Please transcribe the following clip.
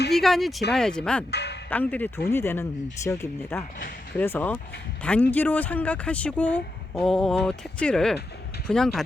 기간이 지나야지만 땅들이 돈이 되는 지역입니다. 그래서 단기로 생각하시고 택지를 분양받.